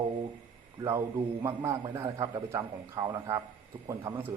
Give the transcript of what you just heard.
เราดูมากๆไม่ได้นะครับเราไปจำของเขานะครับ ทุกคนทำหนังสือ